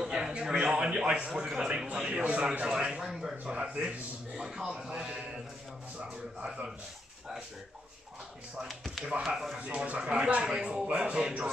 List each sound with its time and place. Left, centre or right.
0.0 s a sound: centre
1.6 s speech: centre
8.6 s speech: centre
9.0 s speech: centre